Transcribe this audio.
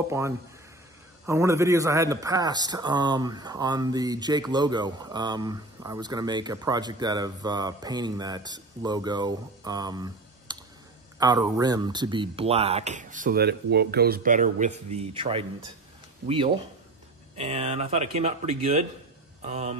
Up on one of the videos I had in the past on the Jake logo. I was going to make a project out of painting that logo outer rim to be black so that it goes better with the Trident wheel. And I thought it came out pretty good.